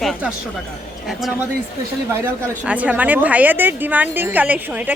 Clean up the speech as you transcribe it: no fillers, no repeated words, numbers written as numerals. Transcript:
400 টাকা। এখন আমাদের specially viral collection. আচ্ছা, মানে ভাইয়াদের ডিমান্ডিং কালেকশন এটা।